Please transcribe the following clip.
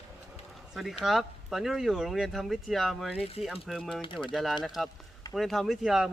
สวัสดีครับ ตอนนี้เราอยู่โรงเรียนธรรมวิทยามูลนิธิอำเภอเมืองจังหวัดยะลานะครับ โรงเรียนธรรมวิทยา